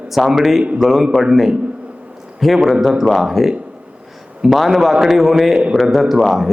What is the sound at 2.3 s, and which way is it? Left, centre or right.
A man's voice, centre.